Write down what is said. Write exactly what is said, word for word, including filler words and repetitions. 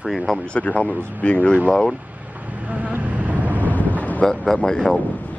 For your helmet. You said your helmet was being really loud. Uh-huh. That, that might help.